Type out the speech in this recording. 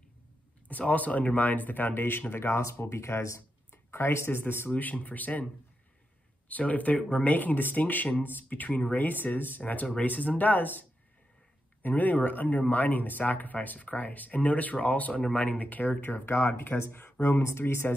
This also undermines the foundation of the gospel because Christ is the solution for sin. So if we're making distinctions between races, and that's what racism does, then really we're undermining the sacrifice of Christ. And notice we're also undermining the character of God because Romans 3 says